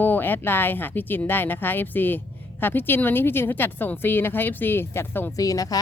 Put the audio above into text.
Add ไลน์หาพี่จินได้นะคะ FC ค่ะพี่จินวันนี้พี่จินเขาจัดส่งฟรีนะคะ FC จัดส่งฟรีนะคะ